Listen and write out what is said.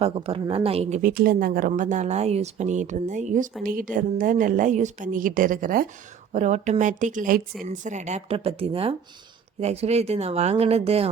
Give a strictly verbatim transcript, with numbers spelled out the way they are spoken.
பார்க்க போகிறோன்னா, நான் எங்கள் வீட்டில் நாங்கள் ரொம்ப நாளாக யூஸ் பண்ணிக்கிட்டு இருந்தேன் யூஸ் பண்ணிக்கிட்டு இருந்தேன்னு இல்லை, யூஸ் பண்ணிக்கிட்டு இருக்கிற ஒரு automatic light sensor adapter பற்றி தான். இது ஆக்சுவலி இது நான் வாங்கினது.